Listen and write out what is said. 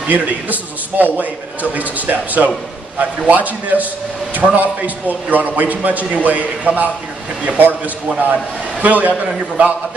Community. And this is a small way, but it's at least a step. So if you're watching this, turn off Facebook. You're on it way too much anyway, and come out here and be a part of this going on. Clearly, I've been on here for about, I've